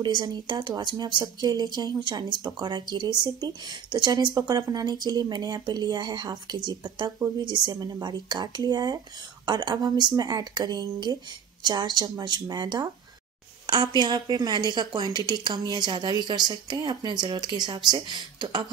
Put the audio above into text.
अनीता। तो आज मैं आप सबके लिए लेके आई हूँ चाइनीज़ पकौड़ा की रेसिपी। तो चाइनीज़ पकौड़ा बनाने के लिए मैंने यहाँ पे लिया है ½ kg पत्ता गोभी, जिसे मैंने बारीक काट लिया है। और अब हम इसमें ऐड करेंगे 4 चम्मच मैदा। आप यहाँ पे मैदे का क्वांटिटी कम या ज़्यादा भी कर सकते हैं अपने ज़रूरत के हिसाब से। तो अब